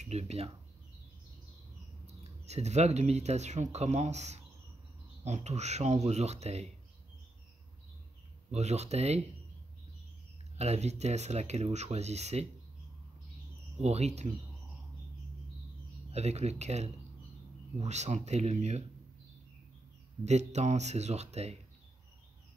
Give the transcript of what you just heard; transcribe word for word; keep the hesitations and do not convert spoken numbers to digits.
De bien. Cette vague de méditation commence en touchant vos orteils. Vos orteils, à la vitesse à laquelle vous choisissez, au rythme avec lequel vous vous sentez le mieux, détend ces orteils.